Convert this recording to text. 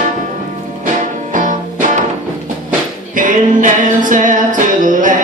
Heading down south to the land.